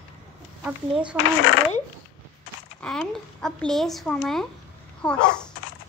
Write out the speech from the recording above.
A place for my wolf and a place for my horse.